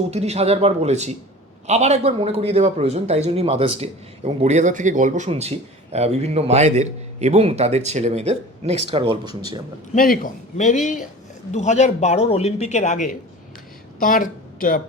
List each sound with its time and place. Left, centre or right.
0.1 s a man's voice: right
9.9 s speech: left